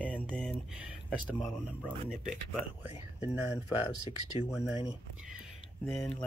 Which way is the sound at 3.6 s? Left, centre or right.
Centre.